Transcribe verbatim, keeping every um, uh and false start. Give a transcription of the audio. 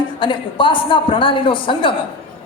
અને ઉપાસના પ્રણાલીનો સંગમ.